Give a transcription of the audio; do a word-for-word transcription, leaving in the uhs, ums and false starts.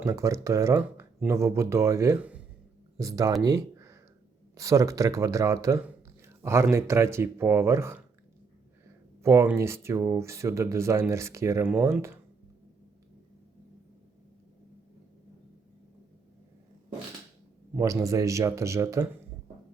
Квартира в новобудові зданій, сорок три квадрати, гарний третій поверх, повністю всюди дизайнерський ремонт. Можна заїжджати жити.